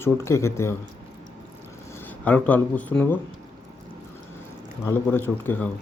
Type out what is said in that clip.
চটকে খেতে হবে। আর একটু আলু পোস্ত নেবো, ভালো করে চটকে খাবো।